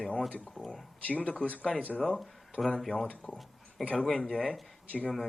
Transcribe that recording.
영어 듣고 지금도 그 습관이 있어서 돌아다니면서 영어 듣고 결국에 이제 지금은.